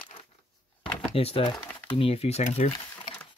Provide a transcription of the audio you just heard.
Just give me a few seconds here.